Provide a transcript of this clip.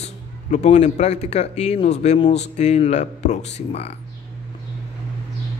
Lo pongan en práctica y nos vemos en la próxima.